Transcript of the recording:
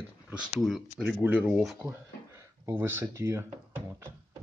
Простую регулировку по высоте. Вот.